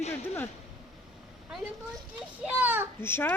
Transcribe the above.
Değil mi? Anne bu düşüyor. Düşer.